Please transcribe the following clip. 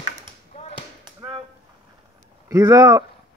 I'm out. He's out.